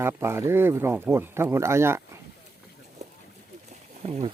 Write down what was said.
หาปลาเด้อพี่น้อง พู้น ทางพู้นอาญะ ทางพู้น